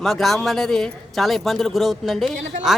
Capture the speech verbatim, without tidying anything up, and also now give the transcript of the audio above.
మా గ్రామం అనేది చాలా ఇబ్బందులు గురవుతుందండి. ఆ.